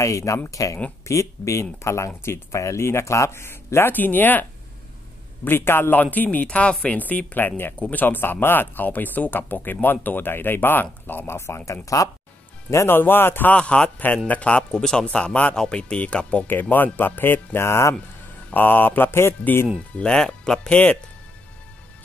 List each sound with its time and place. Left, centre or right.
0.0 s speech: left
1.0 s a man's voice: left
12.7 s speech: left
13.6 s a man's voice: centre
14.5 s speech: centre
16.4 s speech: left
18.5 s speech: left
20.0 s speech: centre
20.7 s a man's voice: left